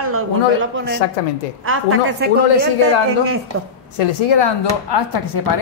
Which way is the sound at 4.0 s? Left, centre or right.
Left.